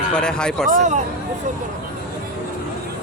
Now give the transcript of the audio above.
একবারে high percent.